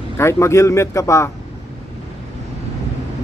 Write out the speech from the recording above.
Kahit mag-helmet ka pa,